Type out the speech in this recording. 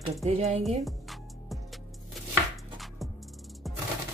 करते जाएंगे।